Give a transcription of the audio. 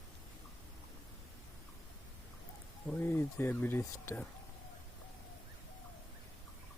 ওই যে ব্রিজটা।